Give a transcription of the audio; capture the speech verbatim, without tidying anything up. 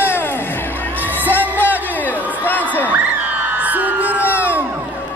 Somebody! Станция! Супермен!